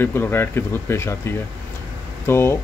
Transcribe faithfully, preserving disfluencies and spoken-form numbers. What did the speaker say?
Chloride की ज़रूरत पेश आती है। तो।